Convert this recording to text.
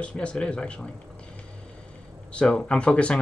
Yes, it is actually. So I'm focusing